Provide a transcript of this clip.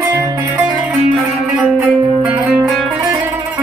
(no speech)